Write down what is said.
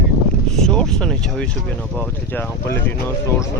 1626 રૂપિયાનો ભાવ છે. આ ક્વોલિટીનો 1600.